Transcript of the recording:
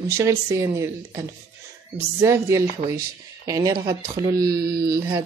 ماشي غير السيان الأنف، بزاف ديال الحوايج. يعني راه غتدخلوا لهذا.